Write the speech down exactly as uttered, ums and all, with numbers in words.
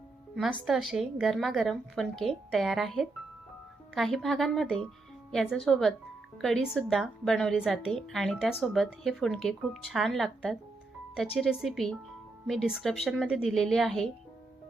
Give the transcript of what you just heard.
मस्त असे गरमागरम फुनके तयार आहेत. काही भागांमध्ये याच्यासोबत कढीसुद्धा बनवली जाते आणि त्यासोबत हे फुनके खूप छान लागतात. त्याची रेसिपी मी डिस्क्रिप्शनमध्ये दिलेली आहे.